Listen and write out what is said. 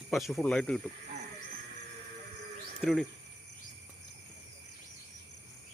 പശു ഫുള്ളായിട്ട് കിട്ടും. ഇത്തിരി കൂടി.